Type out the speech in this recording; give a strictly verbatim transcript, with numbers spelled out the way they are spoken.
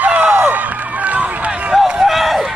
No way!